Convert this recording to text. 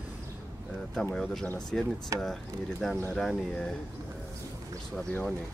Tamo je održana sjednica jer je dan ranije, jer su avioni